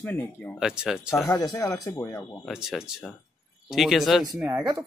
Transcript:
इसमें नहीं किया हूँ। अच्छा। सरहा जैसे अलग से बोया हुआ। अच्छा, ठीक है सर। इसमें आएगा तो।